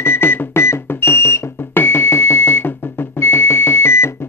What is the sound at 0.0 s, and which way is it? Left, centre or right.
Music, left.